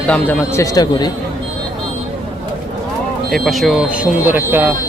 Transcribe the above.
দাম জানার চেষ্টা করি। এ পাশেও সুন্দর একটা।